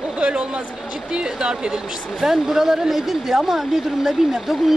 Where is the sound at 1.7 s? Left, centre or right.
Centre.